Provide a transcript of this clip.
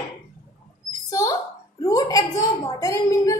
So root absorb water and mineral.